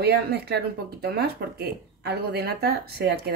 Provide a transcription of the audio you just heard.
Voy a mezclar un poquito más porque algo de nata se ha quedado.